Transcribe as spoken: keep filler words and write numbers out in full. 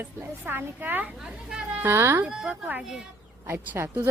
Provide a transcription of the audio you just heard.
सानिका हा दीपक वाघे. अच्छा, तुझं.